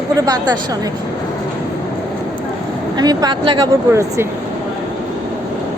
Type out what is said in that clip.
উপরে বাতাস অনেক। আমি পাতলা কাপড় পরেছি।